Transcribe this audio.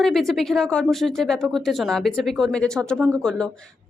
BJP ঘেরাও কর্মসূচিতে ব্যাপক উত্তেজনা। বিজেপি কর্মীদের ছত্রভঙ্গ করল।